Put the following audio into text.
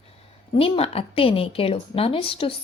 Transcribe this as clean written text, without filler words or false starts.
ನಿಮ್ಮ ಅತ್ತೇನೆ ಕೇಳು, ನಾನೆಷ್ಟು.